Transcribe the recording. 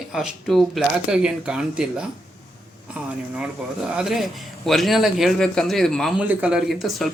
ಅಷ್ಟು ಬ್ಲ್ಯಾಕಾಗಿ ಏನು ಕಾಣ್ತಿಲ್ಲ, ನೀವು ನೋಡ್ಬೋದು. ಆದರೆ ಒರಿಜಿನಲಾಗಿ ಹೇಳಬೇಕಂದ್ರೆ ಇದು ಮಾಮೂಲಿ ಕಲರ್ಗಿಂತ ಸ್ವಲ್ಪ.